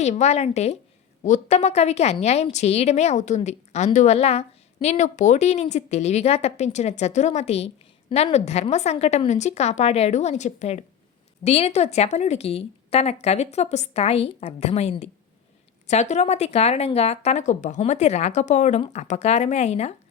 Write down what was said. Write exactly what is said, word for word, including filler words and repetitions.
ఇవ్వాలంటే ఉత్తమ కవికి అన్యాయం చేయడమే అవుతుంది. అందువల్ల నిన్ను పోటీ నుంచి తెలివిగా తప్పించిన చతురమతి నన్ను ధర్మ సంకటం నుంచి కాపాడాడు అని చెప్పాడు. దీనితో చపలుడికి తన కవిత్వపు స్థాయి అర్థమైంది. చతురమతి కారణంగా తనకు బహుమతి రాకపోవడం అపకారమే అయినా.